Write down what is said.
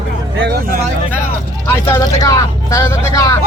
I 4000 টাকা, 4000 টাকা।